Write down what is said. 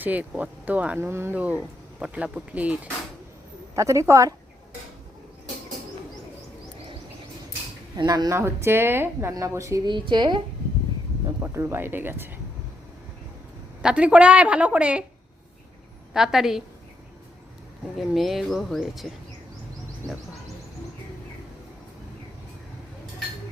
সে কত আনন্দ পটলা পুটলির। তাড়াতাড়ি কর, রান্না হচ্ছে, রান্না বসিয়ে দিয়েছে, পটল বাইরে গেছে। তাড়াতাড়ি করে আয়, ভালো করে, তাড়াতাড়ি। মেঘও হয়েছে দেখো।